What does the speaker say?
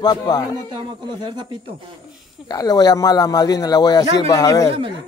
Papá. No, no te vamos a conocer, sapito. Ya le voy a llamar a la madrina, le voy a decir, vas a ver.